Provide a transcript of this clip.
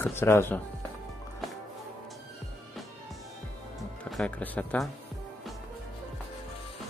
Сразу. Вот такая красота.